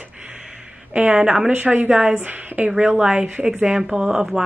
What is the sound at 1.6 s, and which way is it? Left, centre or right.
A woman's voice, right.